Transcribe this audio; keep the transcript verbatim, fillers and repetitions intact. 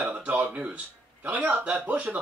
On the Dog News. Coming up, that bush in the